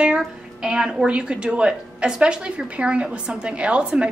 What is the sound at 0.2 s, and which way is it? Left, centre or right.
Speech, centre.